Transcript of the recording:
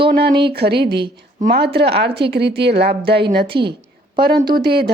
સોનાની ખરીદી માત્ર આર્થિક રીતે લાભદાયી નથી, પરંતુ તે